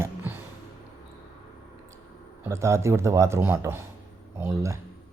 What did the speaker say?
അവിടെ താത്തി കൊടുത്ത ബാത്റൂമാട്ടോ മുകളിലെ.